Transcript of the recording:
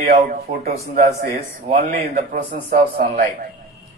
Out photosynthesis only in the presence of sunlight.